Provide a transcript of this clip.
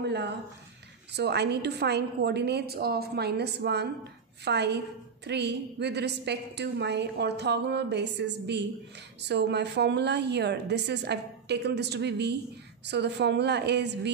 So I need to find coordinates of -1, 5, 3 with respect to my orthogonal basis B. So my formula here, this is, I've taken this to be V. So the formula is V.